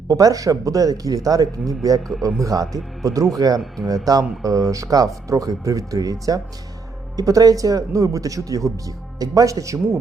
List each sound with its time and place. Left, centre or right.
0.1 s speech: right